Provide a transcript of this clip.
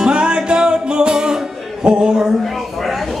My goat more whore.